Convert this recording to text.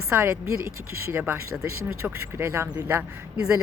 Cesaret bir iki kişiyle başladı. Şimdi çok şükür elhamdülillah güzel.